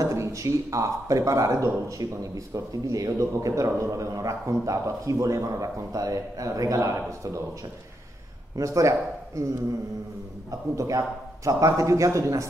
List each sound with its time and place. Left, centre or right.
0.0 s speech: right
8.5 s speech: right
10.8 s speech: right